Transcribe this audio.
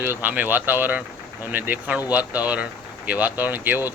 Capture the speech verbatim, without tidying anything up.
સામે વાતાવરણ તમને દેખાણું, વાતાવરણ કે વાતાવરણ કેવો.